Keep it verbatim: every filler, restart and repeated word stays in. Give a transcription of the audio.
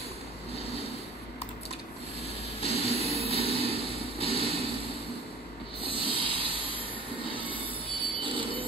(no speech)